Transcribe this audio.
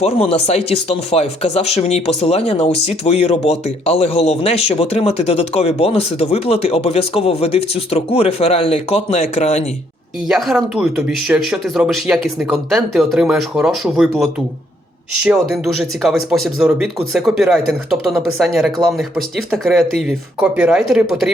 Форму на сайті Stonefy, вказавши в ній посилання на усі твої роботи. Але головне, щоб отримати додаткові бонуси до виплати, обов'язково введи в цю строку реферальний код на екрані. І я гарантую тобі, що якщо ти зробиш якісний контент, ти отримаєш хорошу виплату. Ще один дуже цікавий спосіб заробітку – це копірайтинг, тобто написання рекламних постів та креативів. Копірайтери потрібні.